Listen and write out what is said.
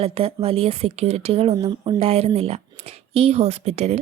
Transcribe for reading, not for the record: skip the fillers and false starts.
വലിയ സെക്യൂരിറ്റികളൊന്നും ഉണ്ടായിരുന്നില്ല ഈ ഹോസ്പിറ്റലിൽ.